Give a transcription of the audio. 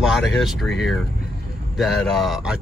Lot of history here that I